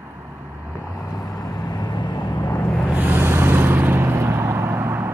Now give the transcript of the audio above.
(no speech)